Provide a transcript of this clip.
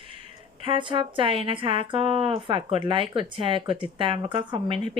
ถ้าชอบใจนะคะก็ฝากกดไลค์ กดแชร์ กดติดตาม แล้วก็คอมเมนต์ให้